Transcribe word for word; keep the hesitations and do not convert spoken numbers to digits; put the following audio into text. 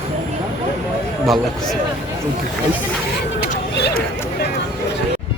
ভালো লাগছে।